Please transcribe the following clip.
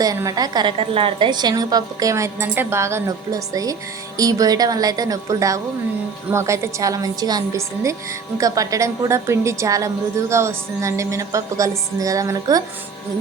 అనమాట, కరకరలాడతాయి. శనగపప్పుకి ఏమవుతుందంటే బాగా నొప్పులు వస్తాయి. ఈ పోయటం వల్ల అయితే నొప్పులు రావు. మాకైతే చాలా మంచిగా అనిపిస్తుంది. ఇంకా పట్టడం కూడా పిండి చాలా మృదువుగా వస్తుందండి. మినపప్పు కలుస్తుంది కదా మనకు.